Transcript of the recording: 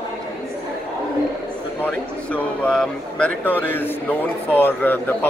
Good morning. So Meritor is known for the